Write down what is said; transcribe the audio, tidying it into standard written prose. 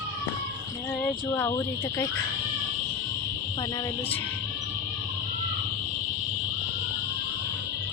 ને જો આવું રીતે કંઈક બનાવેલું છે.